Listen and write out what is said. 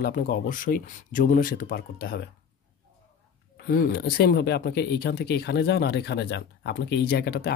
আপনাকে অবশ্যই যমুনা সেতু পার করতে হবে। সেমভাবে আপনাকে এইখান থেকে এখানে যান আর এখানে যান, আপনাকে এই জায়গাটাতে।